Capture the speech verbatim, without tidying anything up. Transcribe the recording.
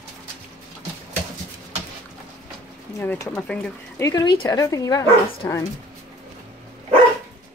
Yeah, they took my finger. Are you going to eat it? I don't think you ate it last time.